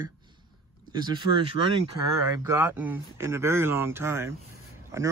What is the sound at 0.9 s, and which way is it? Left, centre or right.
Speech, centre.